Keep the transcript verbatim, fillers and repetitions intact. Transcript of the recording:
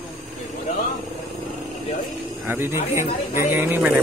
Hari ni geng geng-geng ni main.